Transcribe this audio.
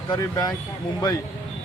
सहकारी बँक मुंबई.